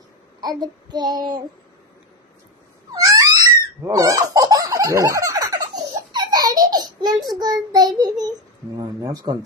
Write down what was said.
ಅದಕ್ಕೆ ನೋಡು, ಹೇಳು. ನೆನ್ಸ್ಕೊಳ್ತಾ ಇದ್ದೀನಿ. ನೆನ್ಸ್ಕೊಂತ.